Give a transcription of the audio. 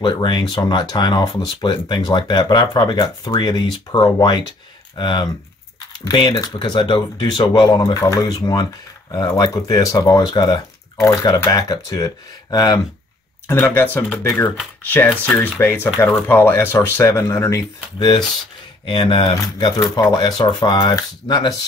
Split ring, so I'm not tying off on the split and things like that. But I've probably got 3 of these pearl white Bandits because I don't do so well on them if I lose one. Like with this, I've always got a backup to it. And then I've got some of the bigger Shad series baits. I've got a Rapala SR7 underneath this, and got the Rapala SR5s. Not